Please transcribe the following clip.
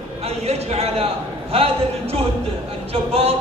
أن يجعل هذا الجهد الجبار.